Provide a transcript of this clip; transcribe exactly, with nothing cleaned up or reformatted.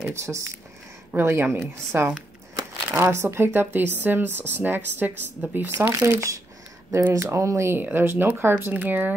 It's just really yummy. So I also picked up these Sims snack sticks, the beef sausage. There's only, there's no carbs in here.